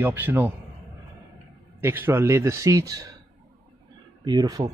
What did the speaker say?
The optional extra leather seats. Beautiful.